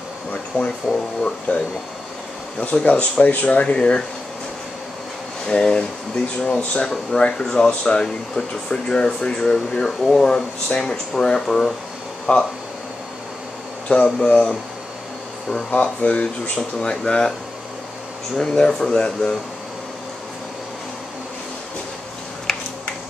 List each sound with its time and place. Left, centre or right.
0.5 s speech: left
5.5 s speech: centre
12.3 s speech: left
13.8 s speech: centre
15.7 s speech: left
18.4 s speech: centre
22.5 s finger snapping: centre